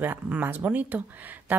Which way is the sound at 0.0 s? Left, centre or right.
Right.